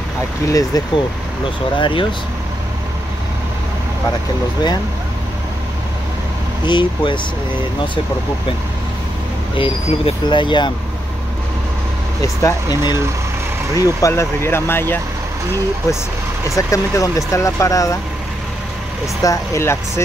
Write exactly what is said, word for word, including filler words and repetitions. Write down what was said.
Aquí les dejo los horarios para que los vean y pues eh, no se preocupen. El club de playa está en el Riu Palace Riviera Maya y pues exactamente donde está la parada está el acceso.